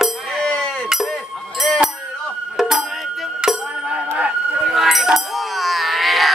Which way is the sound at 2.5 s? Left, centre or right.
Centre.